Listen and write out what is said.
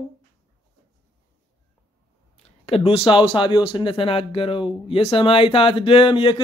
ቅዱስ አውሳቢዮስ እንደተናገረው የሰማዕታት ደም።